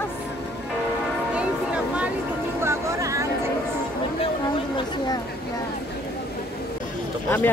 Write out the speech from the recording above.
Hein fila fali domingu agora Angelus. Angelus, ya, ya. Ami.